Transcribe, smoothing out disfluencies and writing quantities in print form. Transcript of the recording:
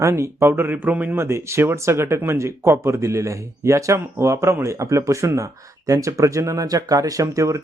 आणि पावडर रिप्रोमिनमध्ये शेवटचा घटक म्हणजे कॉपर दिलेले आहे. याच्या वापरामुळे आपल्या पशूंना त्यांच्या प्रजननाच्या कार्यक्षमतेवर.